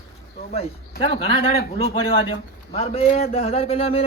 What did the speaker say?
તો ભાઈ. કેમ ઘણા દાડે ભૂલો પડ્યો આજે? માર બે 10,000 પેલા મેં.